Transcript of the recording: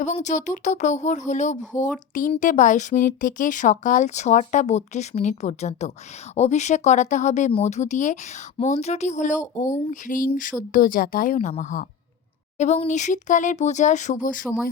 এবং চতুর্থ প্রহর হলো ভোর 3টে 22 মিনিট থেকে সকাল 6টা 32 মিনিট পর্যন্ত। অভিষেক করাতে হবে মধু দিয়ে। মন্ত্রটি হলো ওং হ্রিং সদ্য জাতায় নমঃ। এবং নিশীতকালের পূজার শুভ সময়।